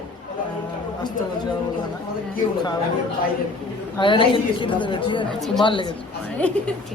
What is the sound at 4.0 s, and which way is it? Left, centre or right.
A woman's voice, centre.